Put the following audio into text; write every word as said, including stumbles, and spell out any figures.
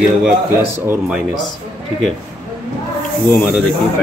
दिया हुआ है प्लस और माइनस, ठीक है। वो हमारा देखिए।